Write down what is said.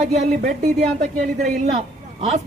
ಅಲ್ಲಿ ಬೆಡ್ ಇದೆಯಾ ಅಂತ ಕೇಳಿದ್ರೆ ಇಲ್ಲ.